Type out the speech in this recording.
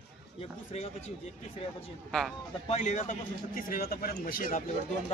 एक दुसऱ्या व्यताची होती, एक तिसऱ्या व्यताची होती. आता पहिल्या व्यतापासून तर तिसऱ्या व्यतापर्यंत म्हशी आहेत आपल्याकडे दोन.